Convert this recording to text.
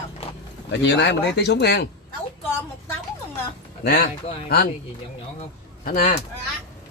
Rồi chiều nay mình đi tí súng nha. Nấu cơm một đống luôn nè. Nè, Có ai Thanh. cái gì nhọn nhọn không? Thanh à.